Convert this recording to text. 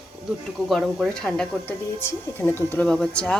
দুধটুকু গরম করে ঠান্ডা করতে দিয়েছি। এখানে তুলতুলে বাবার চা।